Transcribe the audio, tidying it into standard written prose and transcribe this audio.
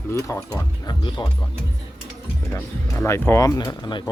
หรือถอดก่อนนะหรือถอดก่อน นะครับอะไรพร้อมนะฮะอะไรพร้อม